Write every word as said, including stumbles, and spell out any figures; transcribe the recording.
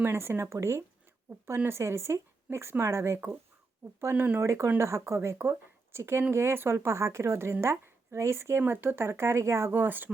ಮೆಣಸಿನ ಪುಡಿ, ಉಪ್ಪನ್ನು ಸೇರಿಸಿ ಮಿಕ್ಸ್ ಮಾಡಬೇಕು. ಉಪ್ಪನ್ನು ನೋಡಿಕೊಂಡು ಹಾಕ್ಕೋಬೇಕು. ಚಿಕನ್ಗೆ ಸ್ವಲ್ಪ ಹಾಕಿರೋದ್ರಿಂದ ರೈಸ್ಗೆ ಮತ್ತು ತರಕಾರಿಗೆ ಆಗುವಷ್ಟು.